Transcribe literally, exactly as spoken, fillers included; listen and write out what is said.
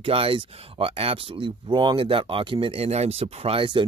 Guys are absolutely wrong in that argument, and I'm surprised that